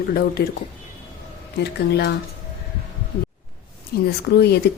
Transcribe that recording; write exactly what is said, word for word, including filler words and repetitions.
Doubt இருக்கும், இருக்குங்களா? இந்த ஸ்க்ரூ எதுக்கு?